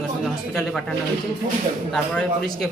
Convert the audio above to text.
সঙ্গে হসপিটালে পাঠানো হয়েছে। তারপরে পুলিশকে।